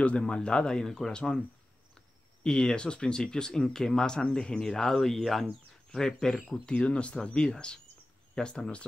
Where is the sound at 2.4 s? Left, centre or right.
Centre.